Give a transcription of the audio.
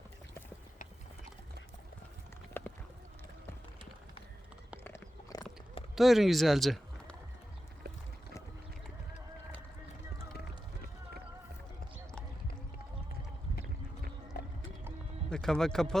Doyurun güzelce. Bak hava kapalı.